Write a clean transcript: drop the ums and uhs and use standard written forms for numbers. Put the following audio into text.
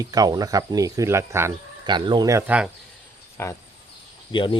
9 นะครับ นี่คือหลักฐานการลงแนวทาง เดี๋ยวนี้